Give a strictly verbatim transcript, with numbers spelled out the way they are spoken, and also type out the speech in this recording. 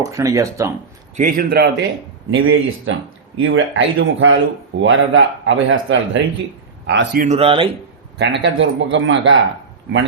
ప్రోక్షణ చేస్తాం. చేసిన తర్వాతే నివేదిస్తాం. ఈవిడ ఐదు ముఖాలు, వరద అభయహస్తాలు ధరించి ఆసీనురాలై కనకదుర్గమ్మగా మన.